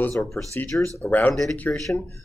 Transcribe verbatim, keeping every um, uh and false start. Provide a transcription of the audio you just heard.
Or procedures around data curation.